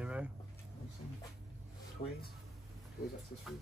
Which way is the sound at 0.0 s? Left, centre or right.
Centre.